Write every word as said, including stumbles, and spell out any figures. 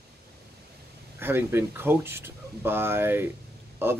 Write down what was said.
Having been coached by other